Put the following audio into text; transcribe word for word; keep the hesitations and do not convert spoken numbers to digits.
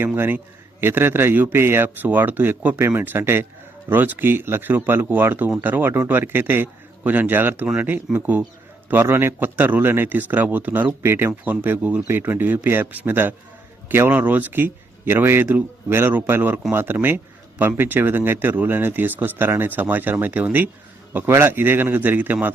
కానీ ఇతర ఇతర యూపీఐ యాప్స్ వాడుతూ ఎక్కువ పేమెంట్స్ అంటే రోజుకి లక్ష రూపాయలకు వాడుతూ ఉంటారు. అటువంటి వారికి అయితే కొంచెం జాగ్రత్తగా ఉండండి. మీకు త్వరలోనే కొత్త రూల్ అనేది తీసుకురాబోతున్నారు. Paytm, PhonePe, Google pay ఇటువంటి యూపీఐ యాప్స్ మీద కేవలం రోజుకి ఇరవై ఐదు వేల రూపాయల వరకు మాత్రమే పంపించే విధంగా అయితే రూల్ అనేది తీసుకొస్తారనే సమాచారం అయితే ఉంది. ఒకవేళ ఇదే కనుక జరిగితే మాత్రం.